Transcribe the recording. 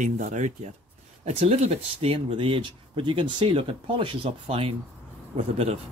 Cleaned that out yet. It's a little bit stained with age, but you can see, look, it polishes up fine with a bit of